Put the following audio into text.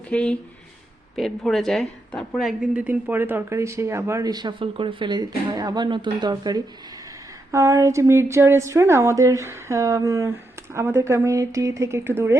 খেয়েই পেট ভরে যায়। তারপর একদিন দুদিন পরে তরকারি সেই আবার রিশাফল করে ফেলে দিতে হয়, আবার নতুন তরকারি। আর এই যে মির্জা রেস্টুরেন্ট আমাদের কমিউনিটি থেকে একটু দূরে।